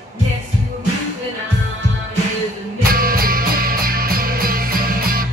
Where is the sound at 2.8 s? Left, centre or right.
Right.